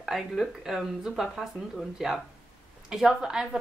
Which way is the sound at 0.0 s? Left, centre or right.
Centre.